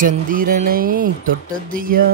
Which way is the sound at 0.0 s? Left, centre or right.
Right.